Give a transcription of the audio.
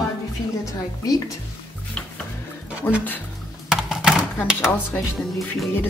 Wie viel der Teig wiegt und dann kann ich ausrechnen, wie viel jedes